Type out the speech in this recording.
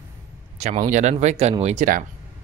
Chào mừng quý đến với kênh Nguyễn Chí Đạm.